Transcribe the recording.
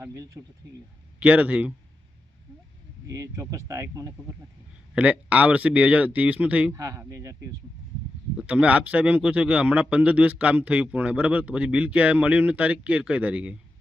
આ બિલ છૂટું થઈ ગયું. ક્યારે થયું? એ ચોક્કસ તારીખ મને ખબર નથી. એટલે આ વર્ષે 2023માં થયું? હા, 2023માં. તો તમે આપ સાહેબ એમ કહો છો કે હમણાં 15 દિવસ કામ થયું પૂર્ણ, બરાબર? તો પછી બિલ ક્યારે મળ્યું ને તારીખ કઈ તારીખે?